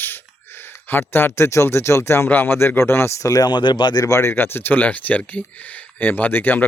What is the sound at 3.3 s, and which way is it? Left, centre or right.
Speech, left.